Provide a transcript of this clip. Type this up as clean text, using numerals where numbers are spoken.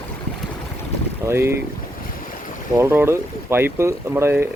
അപ്പോൾ ഈ whole road pipe നമ്മുടെ